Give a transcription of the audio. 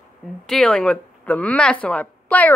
Dealing with the mess of my playroom.